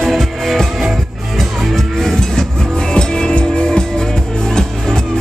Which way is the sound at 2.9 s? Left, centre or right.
Centre.